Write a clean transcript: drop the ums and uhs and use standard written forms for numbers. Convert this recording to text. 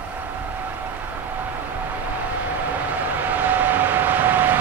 (no speech)